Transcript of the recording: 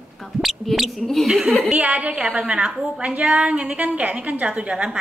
Dia di sini. Iya, dia kayak apartemen aku panjang. Ini kan kayak ini kan satu jalan.